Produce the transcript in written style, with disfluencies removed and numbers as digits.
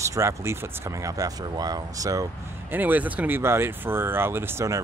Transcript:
Strap leaflets coming up after a while. So anyways, that's going to be about it for Livistona